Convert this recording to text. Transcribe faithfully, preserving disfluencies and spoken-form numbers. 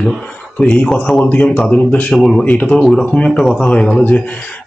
তো এই কথা বলতে গিয়ে আমি তাদের উদ্দেশ্যে বলবো, এটা তো ওই রকমই একটা কথা হয়ে গেল যে।